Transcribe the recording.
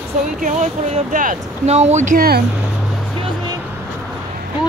So you can wait for your dad. No, we can't. Excuse me.